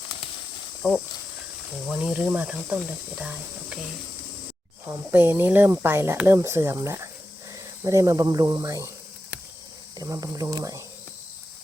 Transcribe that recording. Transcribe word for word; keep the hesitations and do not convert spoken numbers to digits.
โอ้ โหวันนี้รื้อมาทั้งต้นเลยเสียดายโอเค หอมเปรย์นี่เริ่มไปละเริ่มเสื่อมละ ไม่ได้มาบำรุงใหม่ เดี๋ยวมาบำรุงใหม่